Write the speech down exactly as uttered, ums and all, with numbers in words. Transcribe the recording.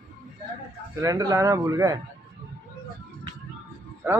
Cylinder लाना भूल गए।